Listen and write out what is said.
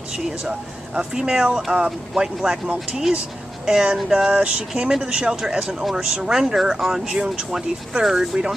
She is a female white and black Maltese, and she came into the shelter as an owner surrender on June 23rd. We don't